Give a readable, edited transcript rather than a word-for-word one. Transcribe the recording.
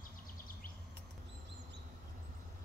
(no speech)